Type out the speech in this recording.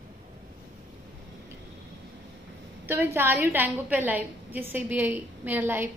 तो मैं जा रही हूँ टैंगो पे लाइव, जिससे भी मेरा लाइव।